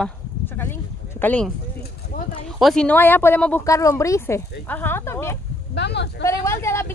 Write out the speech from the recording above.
Chacalín. Chacalín. Sí. O si no, allá podemos buscar lombrices. Ajá, también. Vamos. Pero igual de la